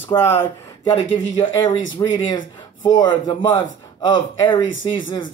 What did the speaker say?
Subscribe. Got to give you your Aries readings for the month of Aries seasons.